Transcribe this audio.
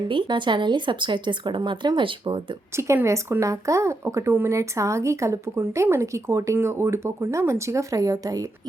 నా ఛానల్ని సబ్స్క్రైబ్ చేసుకోవడం మాత్రం మర్చిపోవద్దు. చికెన్ వేసుకున్నాక ఒక 2 మినిట్స్ ఆగి కలుపుకుంటే మనకి కోటింగ్ ఊడిపోకుండా మంచిగా ఫ్రై అవుతాయి.